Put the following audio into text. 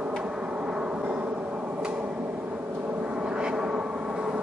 (no speech)